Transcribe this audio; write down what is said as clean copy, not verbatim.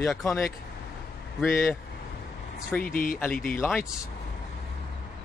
The iconic rear 3D LED lights.